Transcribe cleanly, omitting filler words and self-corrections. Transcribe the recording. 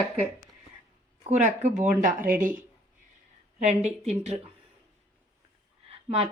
కూరకు బోండా రెడీ. రండి తింటారు. మా.